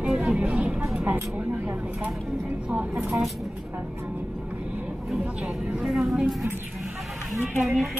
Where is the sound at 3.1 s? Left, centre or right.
Centre.